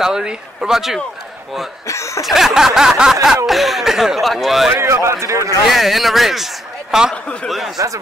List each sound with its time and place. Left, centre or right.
0.0 s a sound: centre
1.9 s speech: left
2.2 s a sound: centre
3.4 s a man's voice: centre
4.7 s speech: right
5.7 s a man's voice: centre
7.7 s speech: right